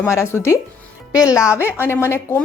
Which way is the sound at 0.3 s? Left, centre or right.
Left.